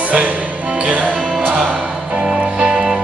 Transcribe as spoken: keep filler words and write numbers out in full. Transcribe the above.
Fäcken.